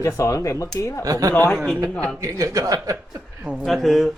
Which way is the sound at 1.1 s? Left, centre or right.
Right.